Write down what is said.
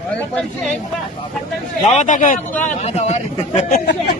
2700 1 रुपया, 2700. लावा ताकद. 2700.